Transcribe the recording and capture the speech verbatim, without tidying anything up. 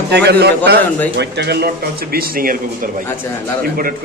টাকার নটটা, কত ভাই? হোয়াইট টাকার নটটা হচ্ছে বিশ রিং এর কবুতর ভাই। আচ্ছা, হ্যাঁ, লারা দেন। ইম্পোর্টেড।